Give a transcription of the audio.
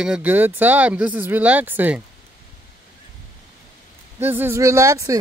A good time. This is relaxing. This is relaxing.